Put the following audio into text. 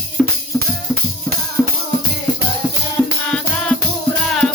سنگھ سورا ہووے، بچناں دا پورا۔